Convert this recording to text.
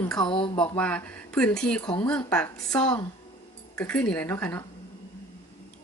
เขาบอกว่าพื้นที่ของเมืองปากซ่อง ก็คือนี่แหละเนาะค่ะเนาะ